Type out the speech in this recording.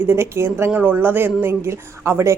ഇതിന്റെ കേന്ദ്രങ്ങളുള്ളത് എന്നെങ്കിൽ അവിടെ.